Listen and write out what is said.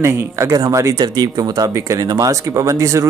नहीं, अगर हमारी तरतीब के मुताबिक करें। नमाज की पाबंदी ज़रूरी।